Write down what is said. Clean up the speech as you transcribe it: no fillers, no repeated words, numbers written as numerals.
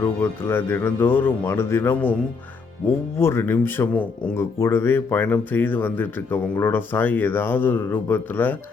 ரூபத்தில் தினந்தோறும் அனுதினமும் ஒவ்வொரு நிமிஷமும் உங்கள் கூடவே பயணம் செய்து வந்துட்டுருக்க உங்களோட சாய் ஏதாவது ஒரு ரூபத்தில்.